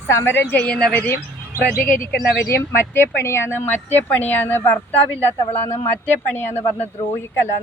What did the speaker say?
സമരം ചെയ്യുന്നവരെയും പ്രതികരിക്കുന്നവരെയും മറ്റേ പണിയാണ്, മറ്റേ പണിയാണ്, ഭർത്താവില്ലാത്തവളാണ്, മറ്റേ പണിയാന്ന് പറഞ്ഞ് ദ്രോഹിക്കലാണ്.